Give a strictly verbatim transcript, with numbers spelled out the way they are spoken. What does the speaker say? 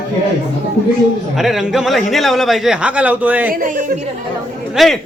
अरे, रंग मला हिने लावला पाहिजे, हा का लावतोय? नाही, मी रंग लावून. नाही.